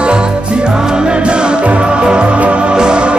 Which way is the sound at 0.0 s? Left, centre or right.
Right.